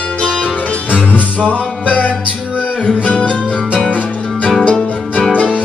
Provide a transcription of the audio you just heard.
We fall back to earth.